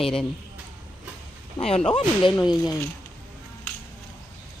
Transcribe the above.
เลยนี่ ไม้อ่อนๆ เลยหน่วยใหญ่ๆ